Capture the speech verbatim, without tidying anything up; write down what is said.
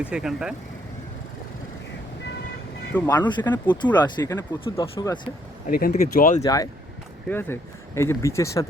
এখানটায়। তো মানুষ এখানে প্রচুর আসে, এখানে প্রচুর দর্শক আছে। আর এখান থেকে জল যায়, ঠিক আছে, এই যে বিচের সাথে।